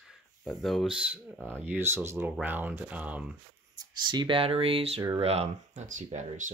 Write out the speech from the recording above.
But those use those little round C batteries, or not C batteries.